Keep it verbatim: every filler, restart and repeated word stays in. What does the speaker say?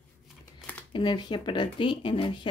Energía para ti, energía.